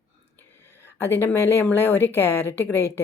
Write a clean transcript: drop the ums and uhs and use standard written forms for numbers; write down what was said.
അതിന്റെ മേലെ നമ്മൾ ഒരു ക്യാരറ്റ് ഗ്രേറ്റ്.